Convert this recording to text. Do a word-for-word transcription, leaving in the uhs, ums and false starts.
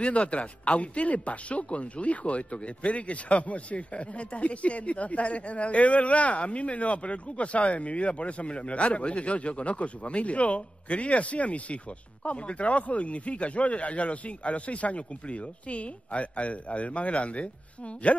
Volviendo atrás, ¿a usted le pasó con su hijo esto que...? Espere que ya vamos a llegar. Está leyendo, está leyendo. Es verdad, a mí me... No, pero el Cuco sabe de mi vida, por eso me lo... Me lo Claro, por eso yo, yo conozco a su familia. Yo crié así a mis hijos. ¿Cómo? Porque el trabajo dignifica. Yo ya a los, cinco, a los seis años cumplidos, sí. al, al, al más grande, mm. ya lo